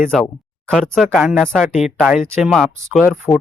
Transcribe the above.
जाऊ. खर्च काढण्यासाठी टाईलचे माप स्क्वेअर फूट.